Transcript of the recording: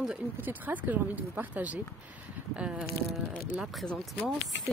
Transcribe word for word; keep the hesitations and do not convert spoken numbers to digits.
Une petite phrase que j'ai envie de vous partager euh, là présentement, c'est